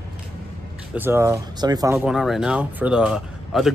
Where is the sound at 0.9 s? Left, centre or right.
Centre.